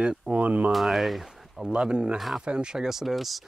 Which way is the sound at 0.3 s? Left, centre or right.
Right.